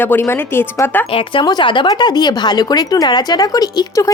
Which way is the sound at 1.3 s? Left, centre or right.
Left.